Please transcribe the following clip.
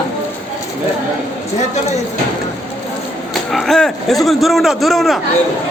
ఎసుకుని దూరం ఉండరా, దూరం ఉండరా.